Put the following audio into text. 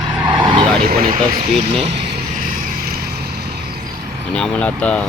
आणि गाडी पण येतात स्पीडने. आणि आम्हाला आता.